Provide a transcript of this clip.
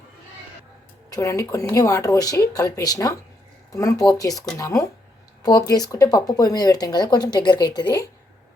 చూడండి, కొన్ని వాటర్ పోసి కలిపేసిన. ఇప్పుడు మనం పోపు చేసుకుందాము. పోపు చేసుకుంటే పప్పు పొయ్యి మీద పెడతాం కదా, కొంచెం దగ్గరకు అవుతుంది.